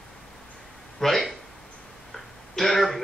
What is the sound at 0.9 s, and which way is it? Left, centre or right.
Speech, centre.